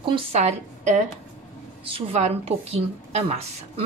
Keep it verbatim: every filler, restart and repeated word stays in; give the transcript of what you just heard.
Começar a sovar um pouquinho a massa.